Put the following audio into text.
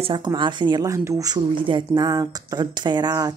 راكم عارفين يلاه ندوشوا لوليداتنا، نقطعوا الضفيرات.